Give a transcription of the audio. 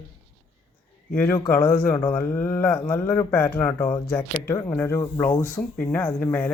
ഈ ഒരു കളേഴ്സ് കണ്ടോ, നല്ലൊരു പാറ്റേൺ ആട്ടോ. ജാക്കറ്റ്, അങ്ങനെ ഒരു ബ്ലൗസും പിന്നെ അതിന് മേലെ.